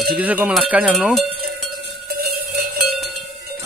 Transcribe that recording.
Así que se comen las cañas, ¿no?